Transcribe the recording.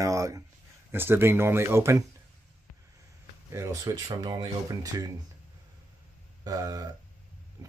Now, instead of being normally open, it'll switch from normally open to